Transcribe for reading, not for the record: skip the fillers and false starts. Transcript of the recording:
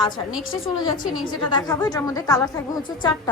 আচ্ছা, নেক্সটে চলে যাচ্ছি। নেক্সট যেটা দেখাবো, এটার মধ্যে কালার থাকবে হচ্ছে চারটা।